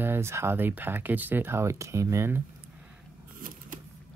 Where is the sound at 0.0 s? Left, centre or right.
Right.